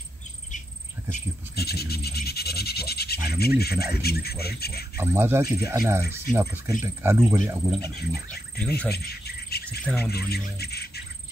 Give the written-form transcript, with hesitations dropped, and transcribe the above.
Haka suke fuskantar irin wannan. Malamai ne fa na addini. Amma za ka ji ana suna fuskantar ƙalubale a gurin al'umma. To yanzu misali, sai tana wanda wani.